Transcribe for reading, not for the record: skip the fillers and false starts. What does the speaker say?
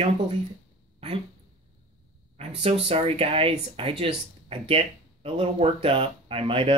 Don't believe it. I'm so sorry, guys. I get a little worked up. I might